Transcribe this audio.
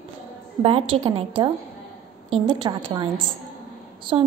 Battery connector in the track lines. So I'm